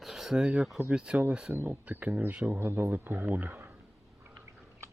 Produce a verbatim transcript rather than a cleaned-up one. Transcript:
Все, як обіцяли синоптики, невже вгадали погоду.